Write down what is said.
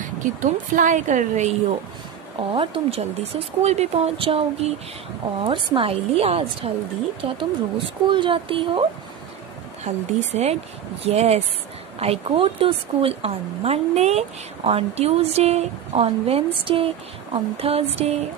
कि तुम फ्लाई कर रही हो और तुम जल्दी से स्कूल भी पहुंच जाओगी। और स्माइली आस्क्ड हल्दी, क्या तुम रोज स्कूल जाती हो? Haldi said, yes, I go to school on Monday, on Tuesday, on Wednesday, on Thursday.